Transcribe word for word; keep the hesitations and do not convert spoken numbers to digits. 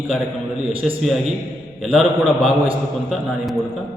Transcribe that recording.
ಈ ಕಾರ್ಯಕ್ರಮದಲ್ಲಿ ಯಶಸ್ವಿಯಾಗಿ ಎಲ್ಲರೂ ಕೂಡ ಭಾಗವಹಿಸಬೇಕು ಅಂತ ನಾನು ಈ ಮೂಲಕ.